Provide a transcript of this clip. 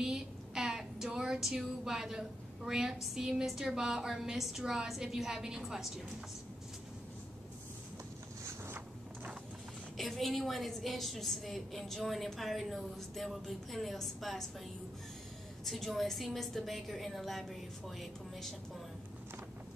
Meet at door 2 by the ramp. See Mr. Ball or Miss Draws if you have any questions. If anyone is interested in joining Pirate News, there will be plenty of spots for you to join. See Mr. Baker in the library for a permission form.